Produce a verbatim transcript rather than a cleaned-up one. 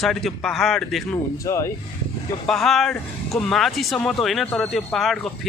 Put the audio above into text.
पछाडि त्यो पहाड देख्नुहुन्छ है, त्यो पहाडको माथिसम्म त होइन, तर त्यो पहाडको।